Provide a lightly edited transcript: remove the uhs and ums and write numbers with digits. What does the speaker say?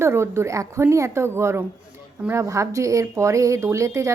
রোদ্দুর, এখনই এত গরম। আমরা ভাবছি এর পরে দোলেতে।